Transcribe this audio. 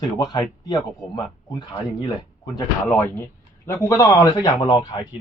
สืบว่าใครเตี้ยกว่าผมอ่ะคุณขาอย่างนี้เลย คุณจะขาลอยอย่างนี้ แล้วคุณก็ต้องเอาอะไรสักอย่างมารองขาอีกที